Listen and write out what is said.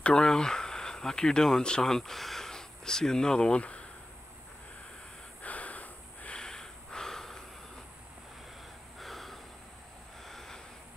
Around like you're doing, trying to see another one.